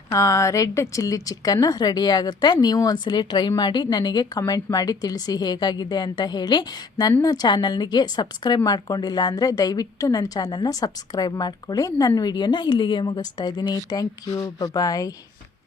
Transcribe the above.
Red chilli chicken ready ಆಗುತ್ತೆ. ನೀವು ಒಂದ್ಸಲಿ ಟ್ರೈ ಮಾಡಿ ನನಗೆ ಕಮೆಂಟ್ ಮಾಡಿ ತಿಳಿಸಿ ಹೇಗಾಗಿದೆ ಅಂತ ಹೇಳಿ. ನನ್ನ ಚಾನಲ್ಗೆ ಸಬ್ಸ್ಕ್ರೈಬ್ ಮಾಡ್ಕೊಂಡಿಲ್ಲ ಅಂದರೆ ದಯವಿಟ್ಟು ನನ್ನ ಚಾನಲ್ನ ಸಬ್ಸ್ಕ್ರೈಬ್ ಮಾಡ್ಕೊಳ್ಳಿ. ನನ್ನ ವಿಡಿಯೋನ ಇಲ್ಲಿಗೆ ಮುಗಿಸ್ತಾ ಇದ್ದೀನಿ. Thank you, bye.